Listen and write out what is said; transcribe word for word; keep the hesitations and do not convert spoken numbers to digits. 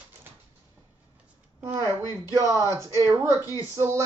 All right, we've got a rookie select.